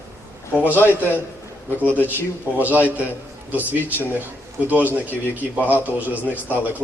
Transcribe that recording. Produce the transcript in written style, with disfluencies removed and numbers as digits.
Поважайте викладачів, поважайте досвідчених художників, які багато вже з них стали.